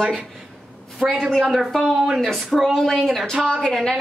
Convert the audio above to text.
Like frantically on their phone and they're scrolling and they're talking and